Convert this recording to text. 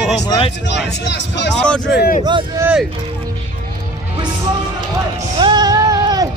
Home, all right? Rodri! Rodri! We're slowing the pace. Hey!